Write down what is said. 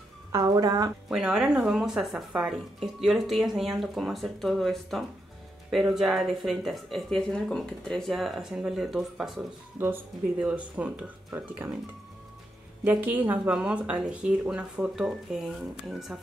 Ahora, bueno, ahora nos vamos a Safari. Yo le estoy enseñando cómo hacer todo esto, pero ya de frente estoy haciendo como que tres, ya haciéndole dos pasos, dos videos juntos prácticamente. De aquí nos vamos a elegir una foto en Safari.